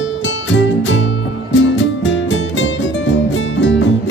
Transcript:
(no speech)